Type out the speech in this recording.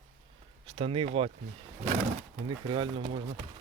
Штани ватні. У них реально можна.